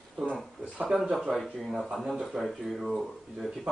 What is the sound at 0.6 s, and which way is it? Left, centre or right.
Speech, right.